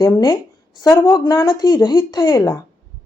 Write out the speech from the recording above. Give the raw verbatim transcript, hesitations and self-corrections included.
તેમને સર્વ જ્ઞાનથી રહિત થયેલા.